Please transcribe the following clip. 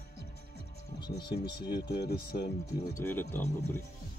Už jsem si myslel, že to jede sem, tyhle, to jede tam, dobrý.